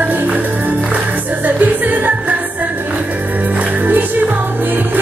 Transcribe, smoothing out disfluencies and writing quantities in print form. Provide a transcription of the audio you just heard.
Все зависит от нас самих, ничего в мире.